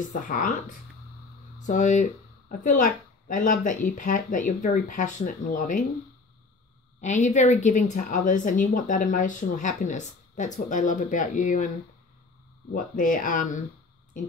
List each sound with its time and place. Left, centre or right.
0.0 s a woman's voice: left
7.0 s a woman's voice: left
12.7 s a woman's voice: left